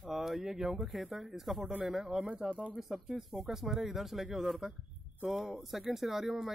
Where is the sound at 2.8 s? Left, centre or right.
Centre.